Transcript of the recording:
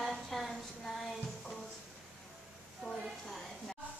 5 times 9 equals 45.